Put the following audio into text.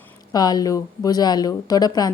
కాళ్ళు, భుజాలు, తొడ ప్రాంతం.